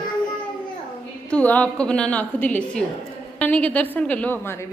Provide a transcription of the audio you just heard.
तू आपको बनाना खुद ही लेसी हो। रानी के दर्शन कर लो हमारे भी।